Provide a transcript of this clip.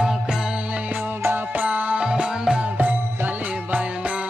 Kali Yuga Pavana Kali Bayana.